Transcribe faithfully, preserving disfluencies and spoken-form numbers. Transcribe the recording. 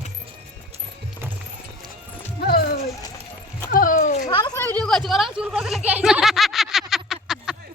ভালো করে ভিডিও করছি, বলো আমি চুল করে দিলে কে?